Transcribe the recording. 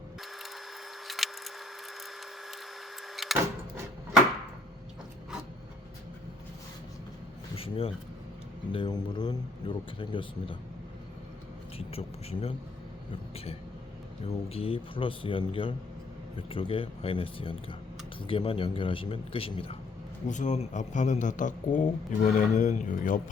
보시면 내용물은 이렇게 생겼습니다. 뒤쪽 보시면 이렇게 여기 플러스 연결, 이쪽에 마이너스 연결 두 개만 연결하시면 끝입니다. 우선 앞판은 다 닦고 이번에는 옆.